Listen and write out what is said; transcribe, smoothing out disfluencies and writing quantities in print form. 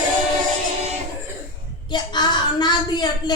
કે આ અનાદિ એટલે.